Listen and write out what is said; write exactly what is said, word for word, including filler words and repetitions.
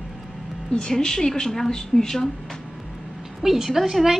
以前是一个什么样的女生？我以前跟她现在。